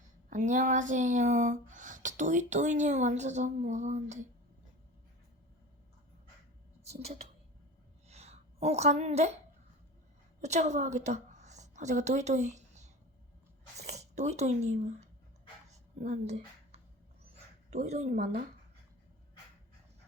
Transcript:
안녕하세요. 저 또이또이님 만나서 한번 와봤는데 진짜 또이. 갔는데? 쫓아가 봐야겠다. 아, 내가 또이또이님을 만났는데 또이또이님 맞나?